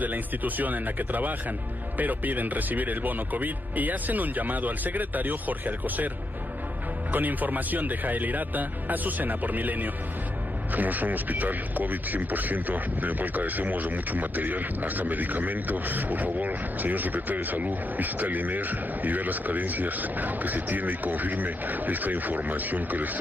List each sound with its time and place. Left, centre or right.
0.0 s speech: right
7.1 s speech: right